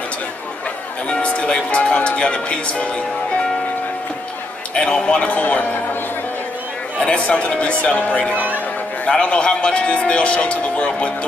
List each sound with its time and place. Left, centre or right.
1.0 s music: left
4.7 s speech: left
7.0 s a man's voice: left